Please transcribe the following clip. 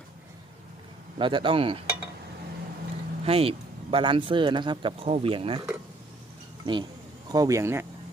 เราจะต้อง ให้ balancer นะครับ กับข้อเหวี่ยงนะ นี่ข้อเหวี่ยงเนี่ย